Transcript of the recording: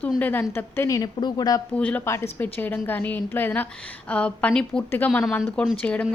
ఉండేదాన్ని తప్పితే నేను ఎప్పుడూ కూడా పూజలో పార్టిసిపేట్ చేయడం కానీ, ఇంట్లో ఏదైనా పని పూర్తిగా మనం అందుకోవడం చేయడం.